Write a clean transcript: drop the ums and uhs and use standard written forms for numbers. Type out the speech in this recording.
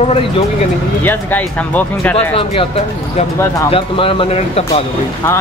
बड़ी जॉगिंग करनी चाहिए। यस गाइस, हम वॉकिंग कर रहे हैं। सुबह शाम क्या होता है, जब तुम्हारा मन करे तब बात हो गई। हाँ।